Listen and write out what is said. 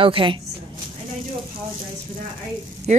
Okay. So, and I do apologize for that. You're